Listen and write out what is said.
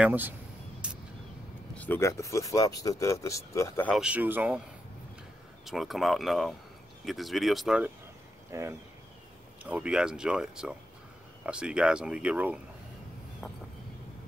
Pajamas. Still got the flip-flops, the house shoes on. Just want to come out and get this video started, and I hope you guys enjoy it. So I'll see you guys when we get rolling.